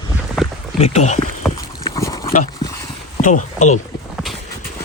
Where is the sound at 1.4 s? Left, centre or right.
Centre.